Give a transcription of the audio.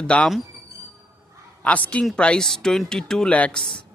দাম asking price 22 lakhs.